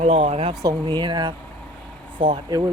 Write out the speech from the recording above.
หล่อนะครับทรงนี้นะครับ Ford Ever